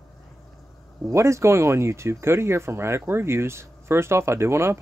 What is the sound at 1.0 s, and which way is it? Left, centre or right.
Speech, right.